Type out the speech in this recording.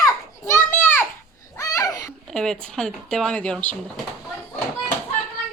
Evet, hadi devam ediyorum şimdi.